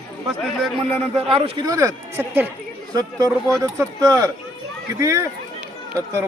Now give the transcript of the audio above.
35ला एक म्हणल्यानंतर आरुष किती होते? 70. 70 रुपये होते, 70. किती? 70.